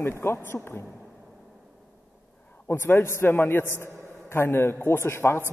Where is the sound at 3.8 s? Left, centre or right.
Left.